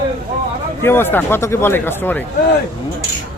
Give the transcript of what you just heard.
কি অবস্থা, কত কি বলে কাস্টমারে?